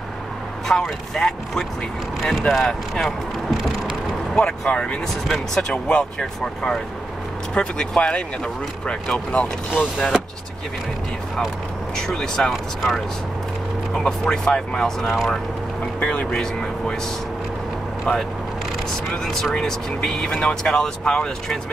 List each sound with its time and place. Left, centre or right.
0.7 s speech: centre
4.4 s speech: centre
9.9 s speech: centre
12.1 s speech: centre
16.0 s speech: centre
19.2 s speech: centre